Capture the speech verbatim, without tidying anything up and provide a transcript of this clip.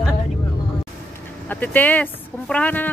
Ate Tess, kumprahan na.